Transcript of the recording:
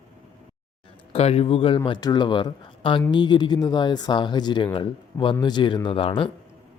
കഴിവുകൾ മറ്റുള്ളവർ അംഗീകരിക്കുന്നതായ സാഹചര്യങ്ങൾ വന്നുചേരുന്നതാണ്.